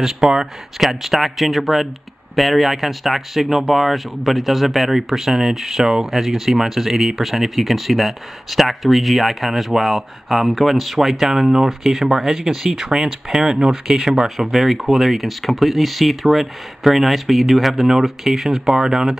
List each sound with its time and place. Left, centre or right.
0.0 s speech: centre
0.7 s speech: centre